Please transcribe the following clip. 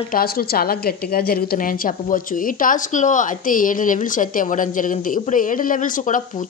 టాస్క్లు చాలా గట్టిగా జరుగుతున్నాయని చెప్పవచ్చు. ఈ టాస్క్లో అయితే 7 లెవెల్స్ అయితే ఇవ్వడం జరిగింది. ఇప్పుడు 7 లెవెల్స్ కూడా పూర్తి.